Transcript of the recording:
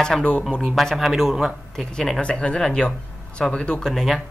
Đô, 1.320 đô đúng không ạ? Thì cái trên này nó rẻ hơn rất là nhiều so với cái token này nhá.